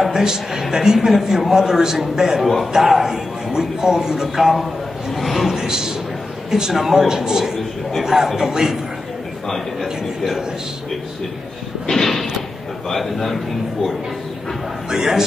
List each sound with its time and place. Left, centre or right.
0.0 s a man's voice: centre
2.4 s a man's voice: centre
5.1 s a man's voice: centre
5.5 s a man's voice: centre
11.9 s a sound: centre
12.9 s a man's voice: centre
14.9 s a man's voice: centre